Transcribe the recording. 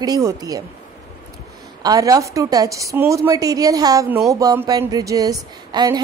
होती है। Are rough to touch. Smooth material have no bump and ridges and.